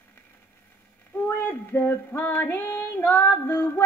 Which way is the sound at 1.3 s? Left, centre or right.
Left.